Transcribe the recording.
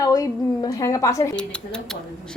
ওই হ্যাঁ পাশের।